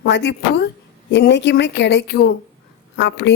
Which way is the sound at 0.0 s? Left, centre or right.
Left.